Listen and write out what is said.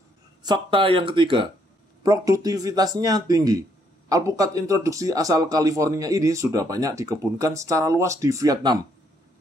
Fakta yang ketiga, produktivitasnya tinggi. Alpukat introduksi asal California ini sudah banyak dikebunkan secara luas di Vietnam.